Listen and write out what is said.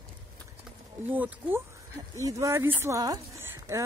Лодку и два весла.